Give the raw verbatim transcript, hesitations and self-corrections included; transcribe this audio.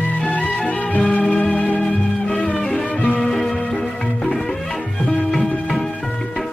(no speech)